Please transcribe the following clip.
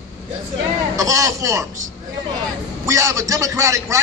Yes, sir. Of all forms. We have a democratic right.